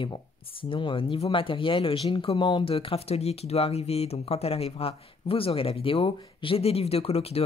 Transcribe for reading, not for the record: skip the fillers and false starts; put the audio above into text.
Mais bon, sinon, niveau matériel, j'ai une commande Craftelier qui doit arriver, donc quand elle arrivera, vous aurez la vidéo. J'ai des livres de colo qui doivent